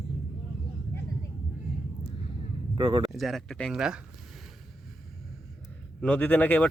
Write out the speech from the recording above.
Crocodile. যার একটা ট্যাংরা। নদীতে নাকি এবার।